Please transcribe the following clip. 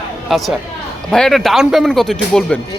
আচ্ছা ভাই, এটা ডাউন পেমেন্ট কত একটু বলবেন?